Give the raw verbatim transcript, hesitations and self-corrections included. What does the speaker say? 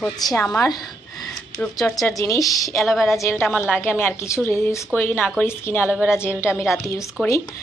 হচ্ছে আমার রূপচর্চার জিনিস। অ্যালোভেরা জেলটা আমার লাগে, আমি আর কিছু ইউজ করি না করি, স্কিনে অ্যালোভেরা জেলটা আমি রাতে ইউজ করি।